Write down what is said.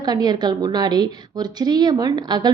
கன்னியர்கள் முன்னாடி ஒரு சிறிய மண் அகல்.